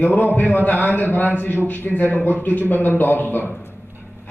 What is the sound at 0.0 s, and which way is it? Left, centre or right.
A man's voice, left.